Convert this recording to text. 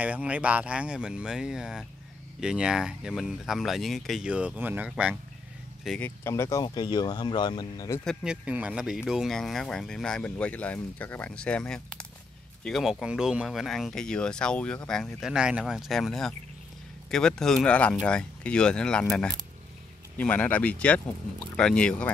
Tháng mấy 3 tháng thì mình mới về nhà và mình thăm lại những cái cây dừa của mình đó các bạn. Thì trong đó có một cây dừa mà hôm rồi mình rất thích nhất nhưng mà nó bị đuông ăn các bạn. Thì hôm nay mình quay trở lại mình cho các bạn xem ha. Chỉ có một con đuông mà phải nó ăn cây dừa sâu vô các bạn. Thì tới nay nè các bạn xem mình thấy không, cái vết thương nó đã lành rồi, cái dừa thì nó lành rồi nè, nhưng mà nó đã bị chết một rất là nhiều các bạn.